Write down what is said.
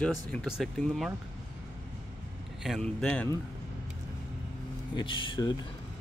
Just intersecting the mark, and then it should.